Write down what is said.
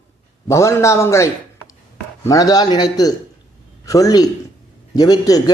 பகவன் நாமங்களை மனதால் நினைத்து சொல்லி ஜெபித்து.